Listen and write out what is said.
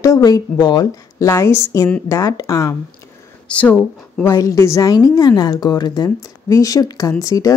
Weight ball lies in that arm. So, while designing an algorithm, we should consider